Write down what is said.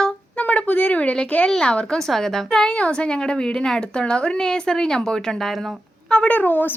നമ്മുടെ പുതിയൊരു വീഡിയോയിലേക്ക് എല്ലാവർക്കും സ്വാഗതം. കഴിഞ്ഞ ദിവസം ഞങ്ങളുടെ വീടിനടുത്തുള്ള ഒരു നേഴ്സറി ഞാൻ പോയിട്ടുണ്ടായിരുന്നു. അവിടെ റോസ്